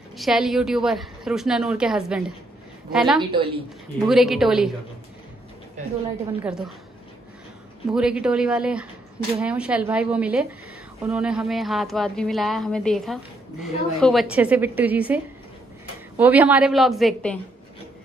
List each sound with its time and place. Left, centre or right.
0.2 s speech: centre
3.2 s a woman's voice: centre
4.0 s speech: centre
7.9 s speech: centre